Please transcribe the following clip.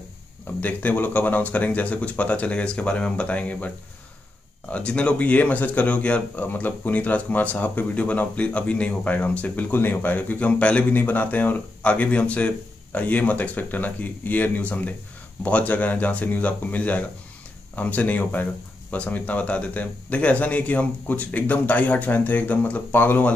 अब देखते हैं वो लोग कब अनाउंस करेंगे, जैसे कुछ पता चलेगा इसके बारे में हम बताएंगे। बट जितने लोग भी ये मैसेज कर रहे हो कि यार मतलब पुनीत राजकुमार साहब पे वीडियो बनाओ प्लीज़, अभी नहीं हो पाएगा हमसे, बिल्कुल नहीं हो पाएगा, क्योंकि हम पहले भी नहीं बनाते हैं और आगे भी हमसे ये मत एक्सपेक्ट करना कि ये न्यूज़ हम दें। बहुत जगह है जहाँ से न्यूज़ आपको मिल जाएगा, हमसे नहीं हो पाएगा, बस हम इतना बता देते हैं। देखिए ऐसा नहीं है कि हम कुछ एकदम die hard fan थे, एकदम मतलब पागलों वाले।